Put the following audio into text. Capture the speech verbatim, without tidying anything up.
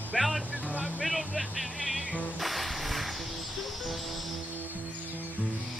Balance is my middle name.